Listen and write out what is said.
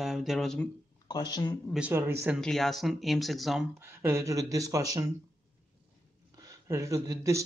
There was a question which was recently asked in AIIMS exam related to this question, related to this.